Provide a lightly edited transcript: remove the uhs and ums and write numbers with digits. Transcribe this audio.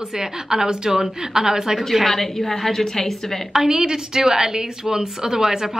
Was it, and I was done, and I was like, okay. But you had it, you had had your taste of it. I needed to do it at least once, otherwise I